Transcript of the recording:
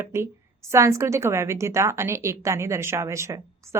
શક્તિ, સાંસ્કૃતિક વૈવિધ્યતા અને એકતાને દર્શાવે છે.